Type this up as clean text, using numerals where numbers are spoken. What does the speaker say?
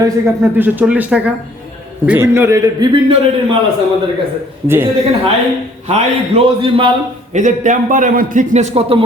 হচ্ছে আপনার 240 টাকা। বিভিন্ন রেটের মাল আছে আমাদের কাছে। এই যে দেখেন high high glossy মাল, এই যে টেম্পার এবং থিকনেস কত।